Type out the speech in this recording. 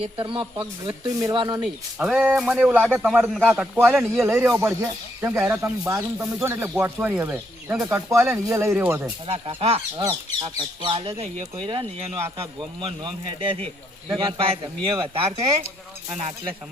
ખેતરમાં પગ ગતું મેળવાનો નહીં. હવે મને એવું લાગે તમારે આ કટકો આલે ને એ લઈ રહ્યો પડશે, કેમ કે અરે તમે બાજુ તમે છો ને એટલે ગોઠશો નહીં હવે, કેમ કે કટકો આલે ને એ લઈ રહ્યો છે. અલા કાકા, આ કટકો આલે ને એ કોઈ રહ્યા ને એનું આખા ગામમાં નોમ હેડે છે. એના પાસે તમે વધાર છે અને આટલે.